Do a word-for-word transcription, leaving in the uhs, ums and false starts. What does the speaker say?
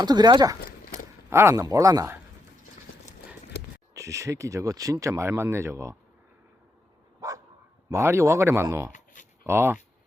아무튼 그래 하자. 알았나 몰랐나. 저 새끼 저거 진짜 말 많네 저거. 말이 와 그래 많노? 어?